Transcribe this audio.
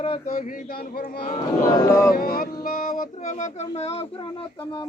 তৌফিক দান ফরমাও। আল্লাহ, অত্র এলাকার নয়া পুরানা তামাম।